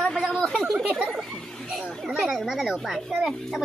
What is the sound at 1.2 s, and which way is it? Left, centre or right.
Speech, centre.